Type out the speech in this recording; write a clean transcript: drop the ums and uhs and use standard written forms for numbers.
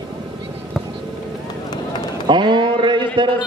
और इस तरह।